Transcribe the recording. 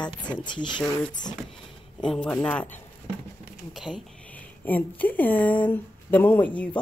And t-shirts and whatnot. Okay, and then the moment you've